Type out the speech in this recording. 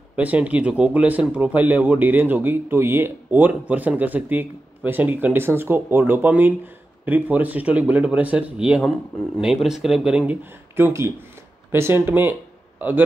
Patient की जो coagulation profile है वो डिरेंज होगी, तो ये और वर्सन कर सकती है पेशेंट की कंडीशंस को। और dopamine drip for systolic blood pressure ये हम नहीं प्रिस्क्राइब करेंगे, क्योंकि पेशेंट में अगर